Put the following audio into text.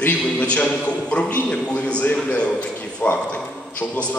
Рівень начальника управління, коли він заявляє такі факти, що обласна